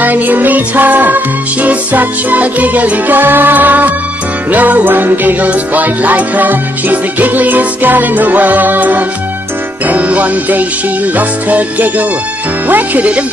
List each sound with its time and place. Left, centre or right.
0.0 s music: right